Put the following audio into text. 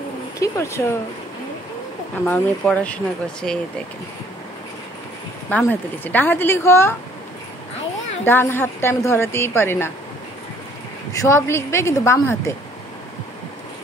কি করছো? আমার মেয়ে পড়াশোনা করছে, এই দেখেন বাম হাতে লিখছে, ডান হাতে লিখো। ডান হাতটা আমি ধরাতেই পারি না, সব লিখবে কিন্তু বাম হাতে।